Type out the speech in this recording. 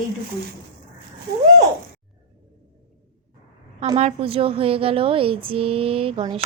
এইটুকুই। আমার পুজো হয়ে গেল। এই যে গণেশ।